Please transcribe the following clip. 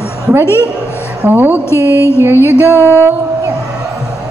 Ready? Okay, here you go.